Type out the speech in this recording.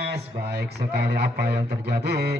Baik sekali apa yang terjadi.